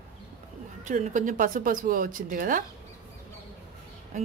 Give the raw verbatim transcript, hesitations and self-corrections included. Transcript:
చూడండి, కొంచెం పసుపు పసుపుగా వచ్చింది కదా.